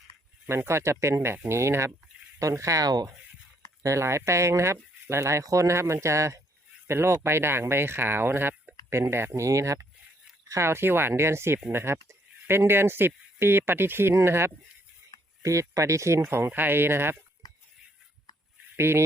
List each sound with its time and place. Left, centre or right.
0.4 s speech: right
3.8 s speech: right
18.8 s speech: right